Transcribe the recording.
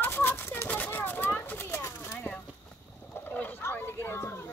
Pop says that they're allowed to be out. I know. It was just trying to get in.